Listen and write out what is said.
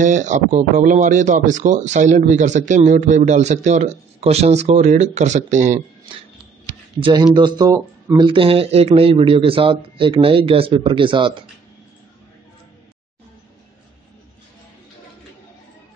है, आपको प्रॉब्लम आ रही है तो आप इसको साइलेंट भी कर सकते हैं, म्यूट पे भी डाल सकते हैं और क्वेश्चंस को रीड कर सकते हैं। जय हिंद दोस्तों, मिलते हैं एक नई वीडियो के साथ, एक नए गैस पेपर के साथ।